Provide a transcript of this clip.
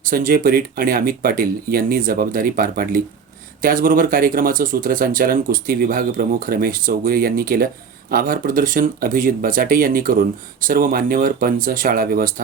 संजय परीट आणि अमित पाटील यांनी जबाबदारी पार पाडली. त्याचबरोबर कार्यक्रमाचं सूत्रसंचालन कुस्ती विभाग प्रमुख रमेश चौगुले यांनी केलं. आभार प्रदर्शन अभिजित बचाटे यांनी करून सर्व मान्यवर, पंच, शाळा व्यवस्था.